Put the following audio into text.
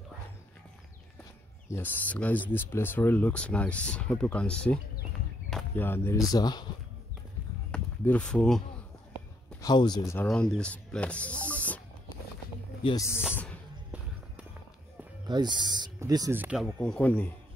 Yes, guys, this place really looks nice. Hope you can see. Yeah, there is a beautiful houses around this place. Yes, guys, this is Kyabukonkoni.